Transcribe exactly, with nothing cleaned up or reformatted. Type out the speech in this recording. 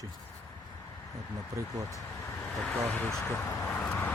От, наприклад, така грушка.